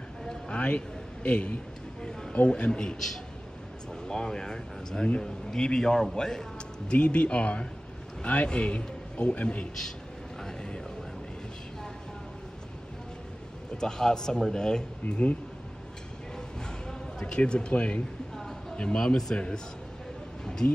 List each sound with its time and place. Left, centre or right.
0.5 s a man's voice: left
2.0 s a sound: centre
2.3 s speech: left
6.9 s a man's voice: left
10.4 s vehicle: left
13.7 s speech: centre
16.8 s speech: centre
20.6 s speech: left